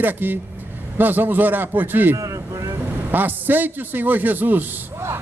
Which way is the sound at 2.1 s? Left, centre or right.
Right.